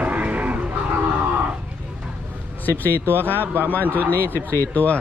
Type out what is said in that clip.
14 ตัวครับบามันชุดนี้ 14 ตัว